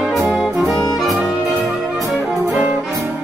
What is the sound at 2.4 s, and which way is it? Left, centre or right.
Music, right.